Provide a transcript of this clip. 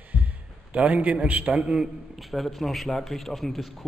Dahingehend entstanden, ich werfe jetzt noch ein Schlaglicht auf den Diskurs.